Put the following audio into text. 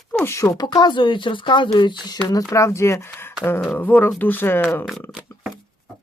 Ну що, показують, розказують, що насправді ворог дуже.